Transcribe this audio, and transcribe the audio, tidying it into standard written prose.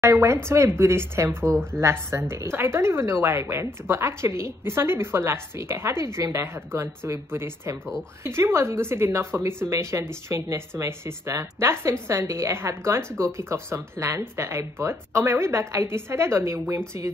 I went to a Buddhist temple last Sunday. So I don't even know why I went, but actually the Sunday before last week, I had a dream that I had gone to a Buddhist temple. The dream was lucid enough for me to mention the strangeness to my sister. That same Sunday, I had gone to go pick up some plants that I bought. On my way back, I decided on a whim to use